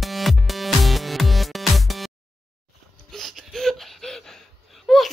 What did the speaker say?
What?